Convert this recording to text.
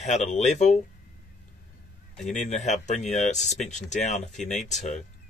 How to level, and you need to know how to bring your suspension down if you need to.